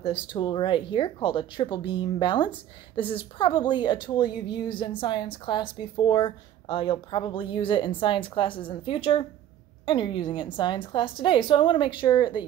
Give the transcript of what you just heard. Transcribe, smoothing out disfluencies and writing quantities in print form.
This tool right here called a triple beam balance. This is probably a tool you've used in science class before. You'll probably use it in science classes in the future, and you're using it in science class today. So I want to make sure that